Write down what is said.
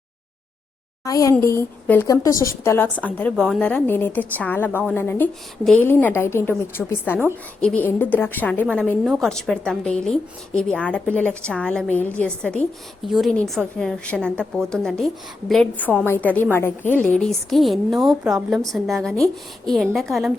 Hi అండి, welcome to Sushmita vlogs. అందరూ బాగున్నారా? నేనైతే చాలా బాగున్నానండి. డైలీ నా డైట్ ఏంటో మీకు చూపిస్తాను. ఇవి ఎండు ద్రాక్ష అండి. మనం ఎన్నో ఖర్చు పెడతాం డైలీ. ఇవి ఆడపిల్లలకి చాలా మేలు చేస్తుంది. యూరిన్ ఇన్ఫెక్షన్ అంతా పోతుందండి. బ్లడ్ ఫామ్ అవుతుంది మనకి. లేడీస్కి ఎన్నో ప్రాబ్లమ్స్ ఉన్నా కానీ ఈ ఎండాకాలం.